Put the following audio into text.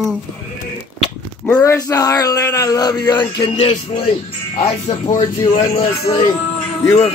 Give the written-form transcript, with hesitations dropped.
Marissa Harlett, I love you unconditionally. I support you endlessly. You have